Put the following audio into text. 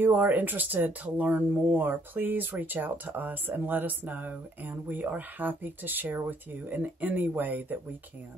You are interested to learn more, please reach out to us and let us know, and we are happy to share with you in any way that we can.